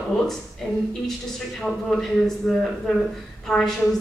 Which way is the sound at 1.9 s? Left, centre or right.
Centre.